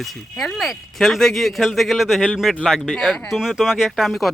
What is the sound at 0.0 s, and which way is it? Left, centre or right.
Speech, centre.